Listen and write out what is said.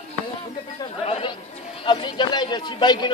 اگلی جگہ ہی رسی بائی۔